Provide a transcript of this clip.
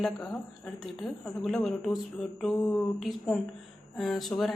ஏலக்காய் எடுத்துக்கிட்டு அதுக்குள்ளே ஒரு 2 டீஸ்பூன் சுகர்.